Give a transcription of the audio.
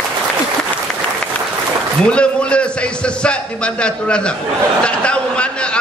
Mula-mula saya sesat di Bandar Tun Razak. Tak tahu mana.